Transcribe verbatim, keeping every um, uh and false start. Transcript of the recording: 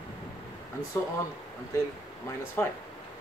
And so on until minus five.